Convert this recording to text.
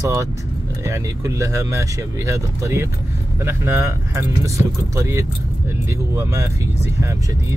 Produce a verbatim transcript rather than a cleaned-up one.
يعني كلها ماشية بهذا الطريق، فنحن حنسلك الطريق اللي هو ما في زحام شديد.